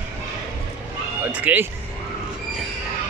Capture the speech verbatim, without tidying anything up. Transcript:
Počkej.